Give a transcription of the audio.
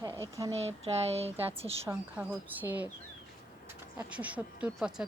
এখানে প্রায় গাছের সংখ্যা হচ্ছে 170-75।